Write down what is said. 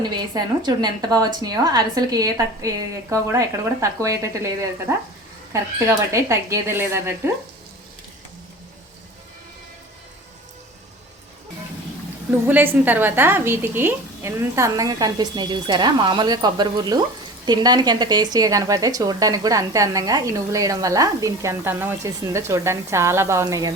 వేసాను చూడండి ఎంత బాగా వచ్చినాయో. అరిసెలకి ఎక్కువ కూడా ఎక్కడ కూడా తక్కువ అయ్యేటట్టు లేదు కదా, కరెక్ట్గా పడ్డాయి, తగ్గేదే లేదన్నట్టు. నువ్వులు వేసిన తర్వాత వీటికి ఎంత అందంగా కనిపిస్తున్నాయి చూసారా. మామూలుగా కొబ్బరి బూర్లు తినడానికి ఎంత టేస్టీగా కనపడతాయి, చూడడానికి కూడా అంతే అందంగా. ఈ నువ్వులు వేయడం వల్ల దీనికి ఎంత అందం వచ్చేసిందో చూడడానికి చాలా బాగున్నాయి కదా.